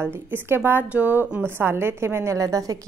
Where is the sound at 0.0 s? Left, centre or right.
Right.